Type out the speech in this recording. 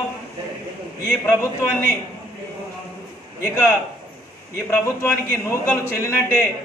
ఈ ప్రభుత్వాన్ని ఇక ఈ ప్రభుత్వానికి నూకలు చెల్లినట్టే.